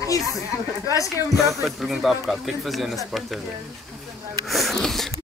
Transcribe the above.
Isso! Eu acho que é o melhor. Estava para lhe perguntar há bocado, o que é que fazia na Sport TV?